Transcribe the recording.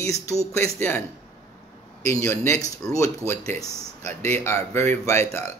These two questions in your next road code test, because they are very vital.